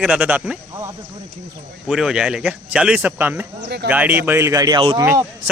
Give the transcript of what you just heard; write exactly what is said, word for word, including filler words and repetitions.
दादा, दांत में? पूरे हो जाए क्या? चालू है सब काम में, गाड़ी, बैल गाड़ी, आउत में.